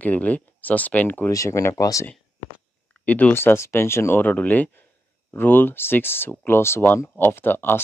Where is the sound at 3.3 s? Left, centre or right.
Left.